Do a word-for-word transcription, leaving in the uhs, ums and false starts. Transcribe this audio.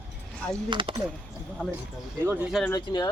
ఇది కూడా చూసారండి, వచ్చింది.